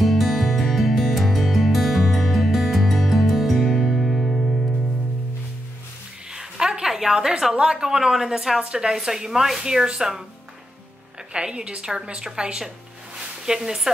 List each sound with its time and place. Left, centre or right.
0.0 s music: centre
6.3 s a sound: centre
7.5 s speech: centre
11.3 s a woman's voice: right
13.6 s speech: centre